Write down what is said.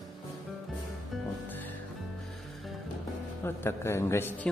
Вот такая гостиная.